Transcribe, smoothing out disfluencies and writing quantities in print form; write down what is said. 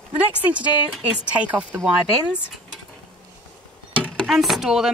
The next thing to do is take off the wire bins and store them.